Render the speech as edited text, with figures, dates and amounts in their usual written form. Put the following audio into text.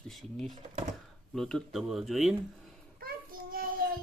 Di sini lutut double joint.